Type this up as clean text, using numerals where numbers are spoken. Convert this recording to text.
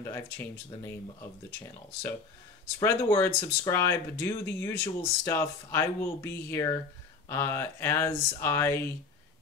I've changed the name of the channel. So spread the word, subscribe, do the usual stuff. I will be here as I